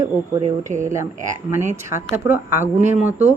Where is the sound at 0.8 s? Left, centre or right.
Centre.